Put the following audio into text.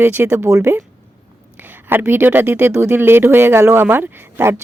হয়েছে তো বলবে। আর ভিডিওটা দিতে দুদিন লেট হয়ে গেল আমার, তার।